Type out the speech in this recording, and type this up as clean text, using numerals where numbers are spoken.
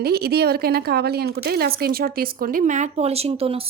ఇది ఎవరికైనా కావాలి అనుకుంటే ఇలా స్క్రీన్ షాట్ తీసుకోండి. మ్యాట్ పాలిషింగ్తో.